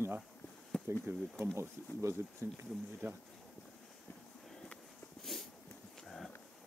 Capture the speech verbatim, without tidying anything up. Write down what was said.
Ich denke, wir kommen aus über siebzehn Kilometer.